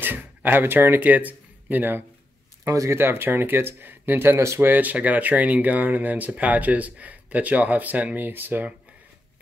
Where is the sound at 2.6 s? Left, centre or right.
Right.